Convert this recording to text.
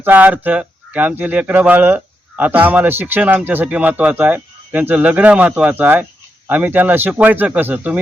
याचा अर्थ की आमचे लेकरं बाळं आता आम्हाला शिक्षण आमच्यासाठी महत्त्वाचं आहे, त्यांचं लग्न महत्त्वाचं आहे. आम्ही त्यांना शिकवायचं कसं? तुम्ही.